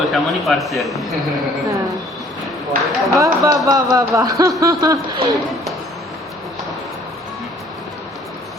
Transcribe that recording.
তেমনই পারছে আর কি। হ্যাঁ, বাহ বাহ বাহ বাহ বাহ।